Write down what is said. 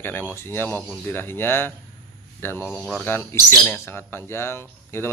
Emosinya maupun birahinya dan mau mengeluarkan isian yang sangat panjang. Ya.